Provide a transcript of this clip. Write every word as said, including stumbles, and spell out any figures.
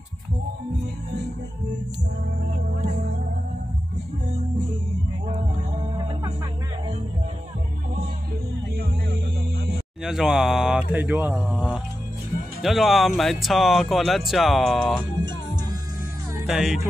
Nhớ rồi thay đua nhớ rồi mày cho cô lá chào thay.